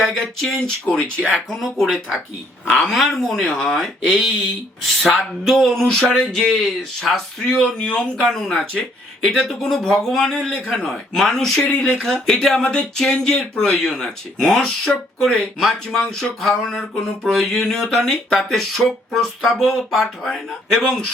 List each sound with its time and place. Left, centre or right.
0.0 s speech: centre
0.9 s speech: centre
1.3 s speech: centre
4.0 s speech: centre
8.3 s speech: centre